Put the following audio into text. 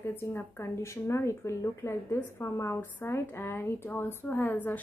Packaging of conditioner, it will look like this from outside, and it also has a